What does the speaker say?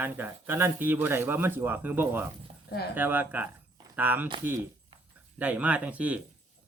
ารย์ก็การันตีบ่ได้ว่ามันสิออกหรือบ่ออก ค่ะ แต่ว่าก็ตามที่ได้มาจังซี่